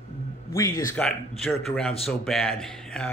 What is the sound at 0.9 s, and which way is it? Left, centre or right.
A man's voice, centre.